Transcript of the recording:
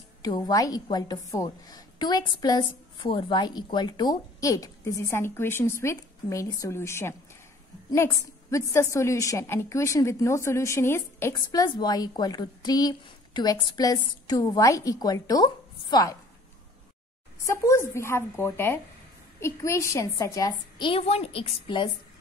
2y equal to 4, 2x plus 4y equal to 8. This is an equation with many solution. Next, with the solution, an equation with no solution is x plus y equal to 3, 2x plus 2y equal to 5. Suppose we have got a equation such as a1x plus